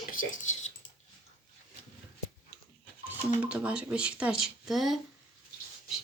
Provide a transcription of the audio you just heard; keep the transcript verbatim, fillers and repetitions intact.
Sonra burada başka Beşiktaş çıktı.